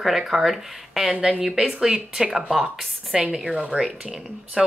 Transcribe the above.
Credit card, and then you basically tick a box saying that you're over 18. So